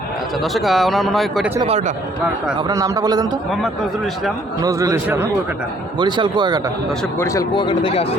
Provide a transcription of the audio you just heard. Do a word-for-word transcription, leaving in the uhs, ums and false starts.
আচ্ছা দর্শক, আহ, ওনার মনে হয় কয়টা ছিল? বারোটা। বারোটা। আপনার নামটা বলে দেন তো। মোহাম্মদ নজরুল ইসলাম। নজরুল ইসলাম, হ্যাঁ? কুয়াকাটা। বরিশাল কুয়াকাটা। দর্শক, বরিশাল কুয়াকাটা থেকে আসছে।